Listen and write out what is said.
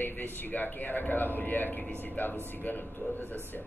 Investigar quem era aquela mulher que visitava o cigano todas as semanas.